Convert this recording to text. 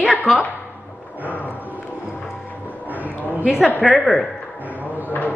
He a cop? He's a pervert.